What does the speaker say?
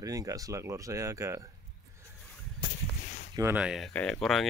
Ini nggak selak lur, saya agak gimana ya, kayak kurang.